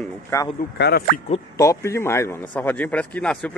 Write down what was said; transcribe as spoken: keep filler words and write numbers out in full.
O carro do cara ficou top demais, mano. Essa rodinha parece que nasceu pra